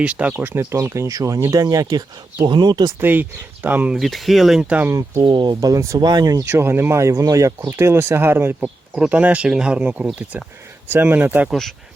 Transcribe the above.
Річ також не тонка, нічого. Ніде ніяких погнутостей, там відхилень, там по балансуванню нічого немає. Воно як крутилося гарно, крутанеш, він гарно крутиться. Це мене також.